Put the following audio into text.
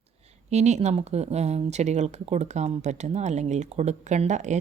ഇനി നമുക്ക് ചെടികൾക്ക് കൊടുക്കാൻ പറ്റുന്ന അല്ലെങ്കിൽ കൊടുക്കേണ്ട.